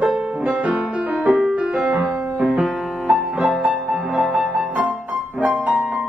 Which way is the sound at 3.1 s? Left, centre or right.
Centre.